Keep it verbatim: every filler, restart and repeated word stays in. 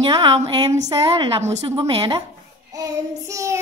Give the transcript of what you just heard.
Nhớ không? Em sẽ là mùa xuân của mẹ đó. Em sẽ.